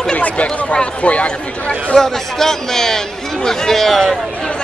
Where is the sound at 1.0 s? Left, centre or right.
Left.